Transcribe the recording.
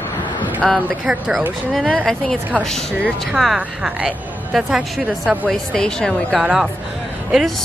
The character ocean in it. I think it's called Shichahai. That's actually the subway station we got off. It is